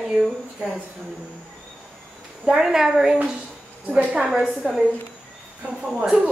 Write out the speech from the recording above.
You. Which guys coming? Darren and I have arranged to get cameras to come in. Come for what? To